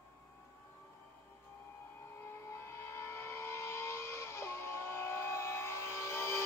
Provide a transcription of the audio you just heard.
(no speech)